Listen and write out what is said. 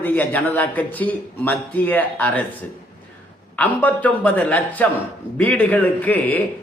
ஜனதா கட்சி மத்திய அரசு 59 லட்சம் வீடுகளுக்கு.